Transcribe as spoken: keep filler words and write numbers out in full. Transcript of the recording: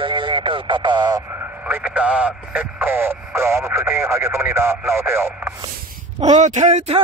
Eight Papa Victor Echo 그럼 수신하겠습니다. 나오세요. 어, 델타.